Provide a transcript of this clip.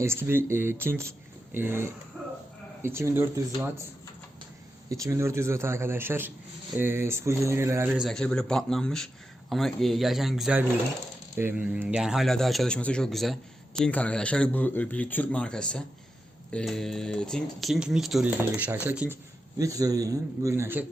Eski bir King 2400 watt, 2400 watt arkadaşlar. Süpürgeleriyle beraberiz arkadaşlar. Böyle bantlanmış ama gerçekten güzel bir ürün. Yani hala daha çalışması çok güzel. King arkadaşlar, bu bir Türk markası. King Victory diye geçiyor arkadaşlar. King Victory'nin bu ürünü arkadaşlar.